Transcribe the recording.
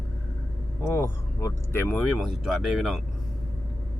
โอ้รถเต็มมือมีหมองสิจอดได้พี่น้อง